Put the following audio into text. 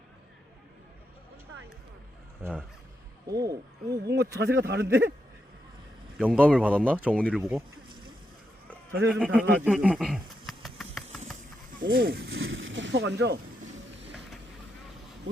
예. 오, 뭔가 자세가 다른데? 영감을 받았나? 정훈이를 보고? 자세가 좀 달라 지금. 오, 퍽퍽 앉아.